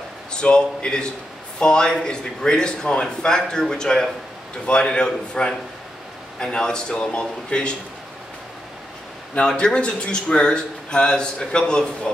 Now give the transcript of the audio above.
So it is 5 is the greatest common factor, which I have divided out in front, and now it's still a multiplication. Now, a difference of two squares has a couple of, well,